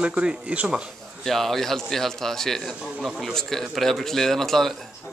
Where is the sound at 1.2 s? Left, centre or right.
Centre.